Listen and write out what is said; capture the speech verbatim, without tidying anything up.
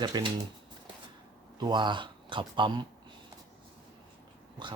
จะเป็น ตัวขับปั๊ม